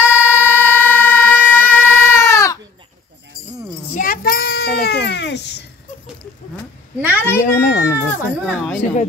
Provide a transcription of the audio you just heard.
स्याबास। नारायण भन्नु न।